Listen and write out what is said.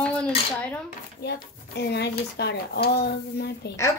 All inside them? Yep, and I just got it all over my paper.